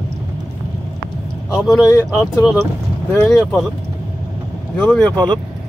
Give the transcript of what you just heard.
Aboneyi artıralım, beğeni yapalım, yorum yapalım.